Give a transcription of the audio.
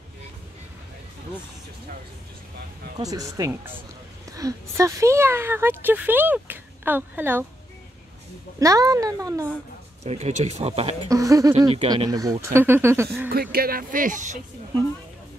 Of course it stinks. Sophia, what do you think? Oh, hello. No, no, no, no. Don't go too far back. Don't you going in the water. Quick, get that fish!